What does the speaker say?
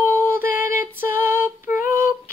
And it's a broken.